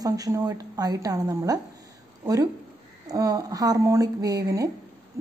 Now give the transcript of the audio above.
ഫംഗ്ഷനോ ആയിട്ടാണ് നമ്മൾ ഒരു ഹാർമോണിക് വേവിനെ.